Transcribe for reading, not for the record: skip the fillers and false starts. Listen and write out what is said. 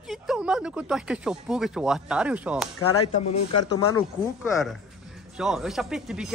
Que tomar no cu, tu acha que eu sou puro, sou otário, só? Caralho, tá mandando o cara tomar no cu, cara. Só, eu já percebi que